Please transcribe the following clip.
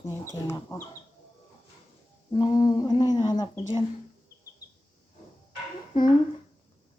Yung tenga ko. Nung ano hinahanap mo dyan? Hmm?